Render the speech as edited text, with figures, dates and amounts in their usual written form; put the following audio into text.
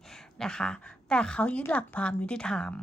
นะคะ แต่เขายึดหลักความยุติธรรม